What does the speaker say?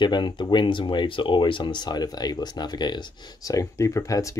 Given the winds and waves are always on the side of the ablest navigators, so be prepared to be